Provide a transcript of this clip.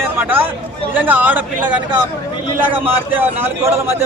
అనమాట. నిజంగా ఆడపిల్ల కనుక పిల్లిలాగా మారితే నాలుగు గోడల మధ్య.